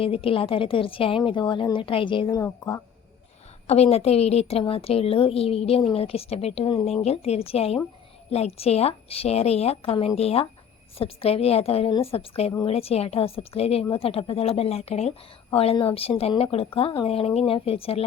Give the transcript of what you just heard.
ചെയ്തിട്ടില്ലാത്തവർ തീർച്ചയായും ഇതുപോലെ ഒന്ന് ട്രൈ ചെയ്ത് നോക്കുക. അപ്പോൾ ഇന്നത്തെ വീഡിയോ ഇത്ര മാത്രമേ ഉള്ളൂ. ഈ വീഡിയോ നിങ്ങൾക്ക് ഇഷ്ടപ്പെട്ടു എന്നുണ്ടെങ്കിൽ തീർച്ചയായും ലൈക്ക് ചെയ്യുക, ഷെയർ ചെയ്യുക, കമൻറ്റ് ചെയ്യുക. സബ്സ്ക്രൈബ് ചെയ്യാത്തവരൊന്ന് സബ്സ്ക്രൈബും കൂടെ ചെയ്യാം കേട്ടോ. സബ്സ്ക്രൈബ് ചെയ്യുമ്പോൾ തൊട്ടപ്പുറത്തുള്ള ബെല്ലൈക്കണിൽ ഓൾ എന്ന ഓപ്ഷൻ തന്നെ കൊടുക്കുക. അങ്ങനെയാണെങ്കിൽ ഞാൻ ഫ്യൂച്ചറിൽ